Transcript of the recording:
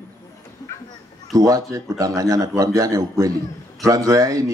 Tuwache kudanganyana, tuambiane ukweli. Trans Nzoia hii ni